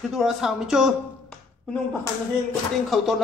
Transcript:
Hi dawr a sangmi cu minung pakhat hin kan ting kho tawn.